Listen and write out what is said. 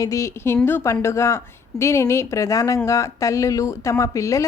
ఇది హిందూ పండుగ. దీనిని ప్రధానంగా తల్లులు తమ పిల్లల.